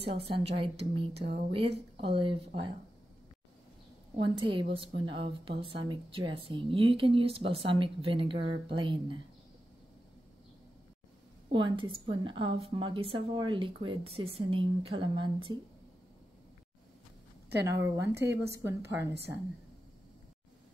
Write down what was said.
Sun-dried tomato with olive oil. 1 tablespoon of balsamic dressing. You can use balsamic vinegar plain. 1 teaspoon of Maggi Savor liquid seasoning calamansi. Then our 1 tablespoon parmesan.